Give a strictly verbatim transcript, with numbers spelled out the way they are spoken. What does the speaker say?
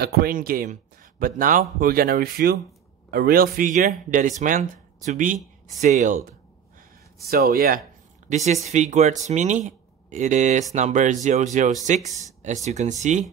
A crane game. But now we're gonna review a real figure that is meant to be sailed. So yeah, this is Figuarts Mini. It is number zero zero six, as you can see.